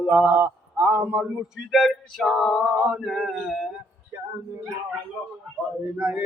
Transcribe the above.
আমার মুর্শিদের শানে কেন বলো হয় না।